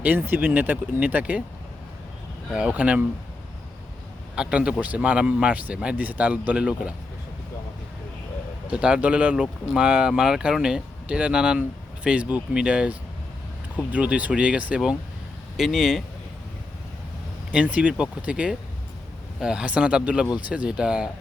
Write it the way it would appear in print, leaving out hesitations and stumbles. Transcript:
এনসিপির নেতাকে ওখানে আক্রান্ত করছে, মারছে, মার দিছে তার দলের লোকেরা। তো তার দলের লোক মারার কারণে এটা নানান ফেসবুক মিডিয়ায় খুব দ্রুতই ছড়িয়ে গেছে এবং এ নিয়ে এনসিপির পক্ষ থেকে হাসানাত আবদুল্লাহ বলছে যে এটা